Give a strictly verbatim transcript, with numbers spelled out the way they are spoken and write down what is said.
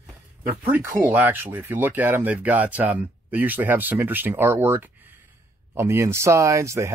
They're pretty cool, actually. If you look at them, they've got, um, they usually have some interesting artwork on the insides. They have